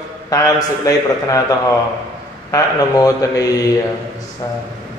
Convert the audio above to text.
តាមសេចក្តីប្រាថ្នាទៅហង។ អនុមោទនា សា។